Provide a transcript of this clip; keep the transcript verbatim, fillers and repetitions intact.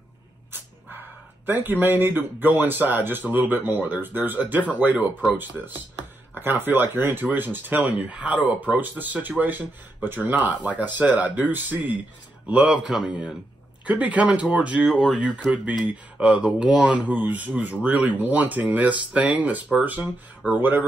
I think you may need to go inside just a little bit more. There's, there's a different way to approach this. I kind of feel like your intuition's telling you how to approach this situation, but you're not. Like I said, I do see love coming in. Could be coming towards you, or you could be uh, the one who's, who's really wanting this thing, this person, or whatever.